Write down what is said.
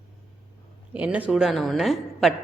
எண்ணெய் சூடான உடனே பட்டை.